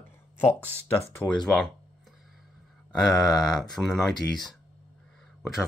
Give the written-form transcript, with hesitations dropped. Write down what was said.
fox stuffed toy as well, from the 90s, which I